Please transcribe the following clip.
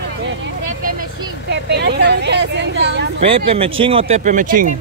Tepe Mechín. Pepe Mechín o Tepe Mechín.